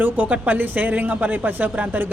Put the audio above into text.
కూకట్పల్లి, శేరిలింగంపల్లి పరిసర ప్రాంతాలు.